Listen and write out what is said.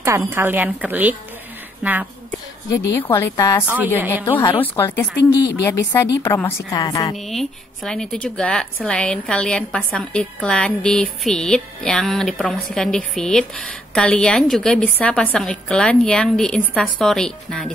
Kan kalian klik. Nah, jadi kualitas videonya itu harus kualitas tinggi biar bisa dipromosikan. Nah, di sini selain itu juga, selain kalian pasang iklan di feed yang dipromosikan di feed, kalian juga bisa pasang iklan yang di Instastory. Nah, di